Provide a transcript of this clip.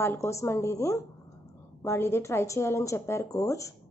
వాళ్ళ కోసం అండి ఇది. వాళ్ళు ఇదే ట్రై చేయాలని చెప్పారు కోచ్.